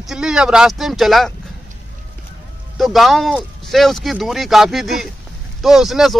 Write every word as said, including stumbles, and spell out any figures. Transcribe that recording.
Chilli जब रास्ते में चला तो गांव से उसकी दूरी काफी थी, तो उसने।